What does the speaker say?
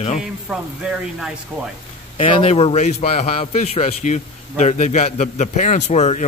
Came from very nice koi. And they were raised by Ohio Fish Rescue. Right. They've got the parents were, you know,